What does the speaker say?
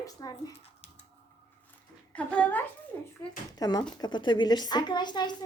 Musun anne? Kapağı versene. Tamam, kapatabilirsin. Arkadaşlar.